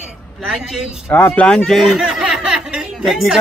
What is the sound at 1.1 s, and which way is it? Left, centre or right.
Speech, left.